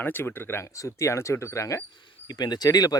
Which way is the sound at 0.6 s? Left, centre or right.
Left.